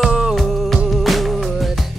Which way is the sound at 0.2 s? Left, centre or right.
Centre.